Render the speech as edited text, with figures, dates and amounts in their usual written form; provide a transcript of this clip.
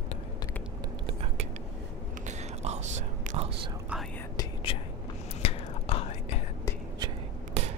Night, good night. Okay. Also, INTJ. INTJ.